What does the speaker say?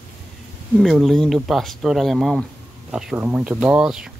Meu lindo pastor alemão, cachorro muito dócil.